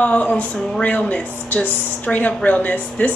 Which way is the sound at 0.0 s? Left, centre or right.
Left.